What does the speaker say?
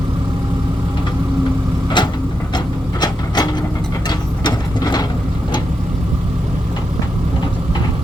(no speech)